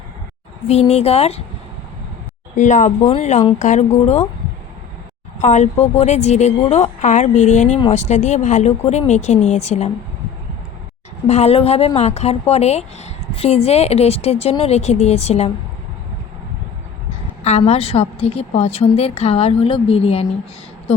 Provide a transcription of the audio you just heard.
Vinegar, লবণ, লঙ্কার গুঁড়ো, অল্প করে জিরে গুঁড়ো আর বিরিয়ানি মশলা দিয়ে ভালো করে মেখে নিয়েছিলাম। ভালোভাবে মাখার পরে ফ্রিজে রেস্টের জন্য রেখে দিয়েছিলাম। আমার সবথেকে পছন্দের খাবার হলো বিরিয়ানি। তো।